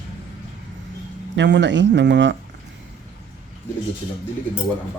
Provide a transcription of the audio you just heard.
Yan mo na eh, ng mga Dili gud sila, dili gud mawala ang.